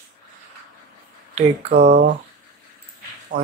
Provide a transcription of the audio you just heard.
Take a